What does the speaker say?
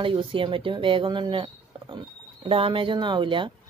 Use ചെയ്യാൻ പറ്റും. വേഗമൊന്നും damage ഒന്നും ആവില്ല.